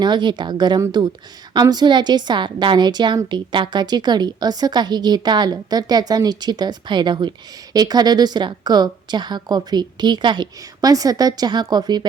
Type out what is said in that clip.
न घेता गरम दूध, आमसुलाचे सार, दाण्याची आमटी, ताकाची कढी असं काही घेता आलं तर त्याचा निश्चितच फायदा होईल. एखादा दुसरा कप चहा, कॉफी ठीक आहे, पण सतत चहा, कॉफी.